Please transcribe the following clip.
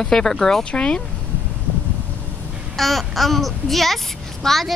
Favorite girl train? Yes, Lots.